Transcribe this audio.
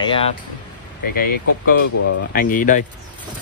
Cái cốp cơ của anh ấy đây.